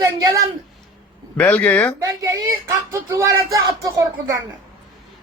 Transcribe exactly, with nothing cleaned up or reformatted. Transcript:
Gelen Belgeyi. belgeyi kalktı tuvalete attı korkudan.